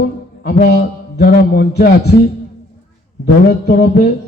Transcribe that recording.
আমরা যারা মঞ্চে আছি দলের তরফে।